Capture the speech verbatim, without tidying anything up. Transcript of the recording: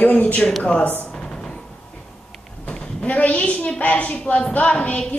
Районі Черкас. Героїчні перші плацдарми, які